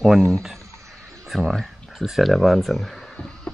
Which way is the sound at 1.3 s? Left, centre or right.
Centre.